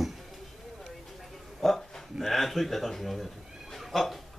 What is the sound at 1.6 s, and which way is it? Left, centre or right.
Speech, centre.